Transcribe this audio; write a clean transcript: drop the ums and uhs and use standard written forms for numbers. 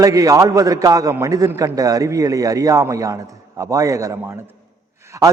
உலகை ஆள்வதற்காக மனிதன் கண்ட அறிவியலை அறியாமையானது, அபாயகரமானது.